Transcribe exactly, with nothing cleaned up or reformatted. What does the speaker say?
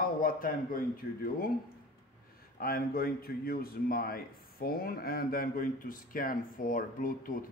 Now what I'm going to do, I'm going to use my phone and I'm going to scan for Bluetooth.